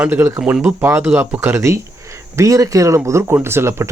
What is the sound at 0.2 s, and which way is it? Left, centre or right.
Speech, right.